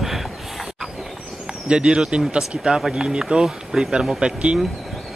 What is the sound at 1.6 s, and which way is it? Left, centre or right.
Speech, centre.